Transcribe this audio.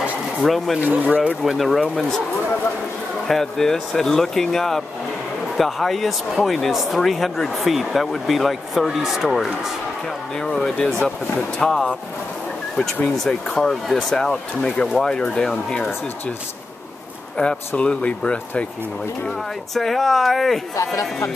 Roman road when the Romans had this, and looking up, the highest point is 300 feet. That would be like 30 stories. Look how narrow it is up at the top, which means they carved this out to make it wider down here. This is just absolutely breathtakingly beautiful. Say hi!